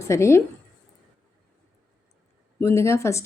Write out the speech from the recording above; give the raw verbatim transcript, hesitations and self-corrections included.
సరే, ముందుగా ఫస్ట్.